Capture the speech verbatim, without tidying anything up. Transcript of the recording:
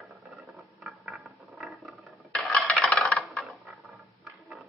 (no speech)